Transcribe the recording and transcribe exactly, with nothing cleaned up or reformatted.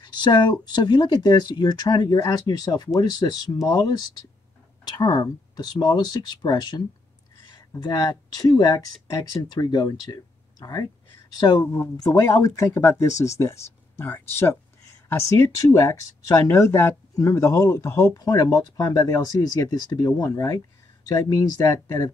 So, so if you look at this, you're trying to, you're asking yourself, what is the smallest term, the smallest expression that two x, x and three go into? All right. So the way I would think about this is this. All right. So I see a two x, so I know that, remember the whole, the whole point of multiplying by the L C is to get this to be a one, right? So that means that, that if